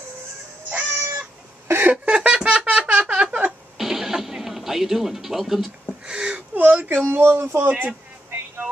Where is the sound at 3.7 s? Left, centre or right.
Centre.